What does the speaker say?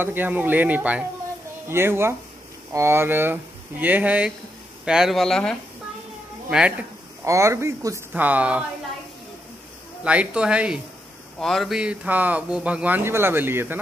था कि हम लोग ले नहीं पाए। ये हुआ, और ये है एक पैर वाला है मैट, और भी कुछ था, लाइट तो है ही, और भी था वो भगवान जी वाला भी लिए थे ना।